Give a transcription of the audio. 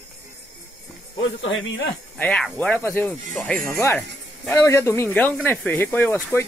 Hoje o torreminho, né? É, agora fazer o torresmo agora. Agora hoje é domingão, né, Fê? Recolheu as coisas.